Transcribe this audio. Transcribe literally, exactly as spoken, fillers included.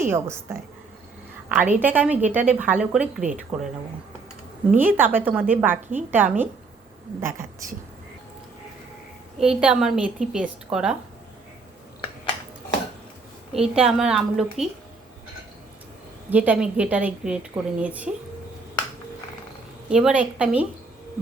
এই অবস্থায়। আর এটাকে আমি গ্রেটারে ভালো করে গ্রেট করে নেব, নিয়ে তারপরে তোমাদের বাকিটা আমি দেখাচ্ছি। এইটা আমার মেথি পেস্ট করা, এইটা আমার আমলকি যেটা আমি গ্রেটারে গ্রেট করে নিয়েছি। এবার একটা আমি।